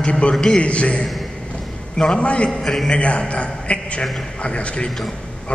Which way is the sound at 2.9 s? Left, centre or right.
Left.